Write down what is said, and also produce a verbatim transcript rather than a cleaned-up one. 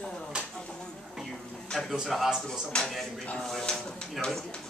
You have to go to the hospital or something like that and break your foot. You know, it,